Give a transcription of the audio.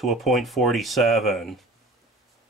to a .47.